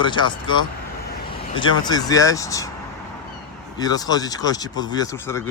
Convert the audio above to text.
Ciastko. Jedziemy coś zjeść i rozchodzić kości po 24.